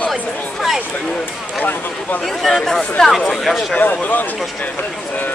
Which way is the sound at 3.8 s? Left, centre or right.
Left.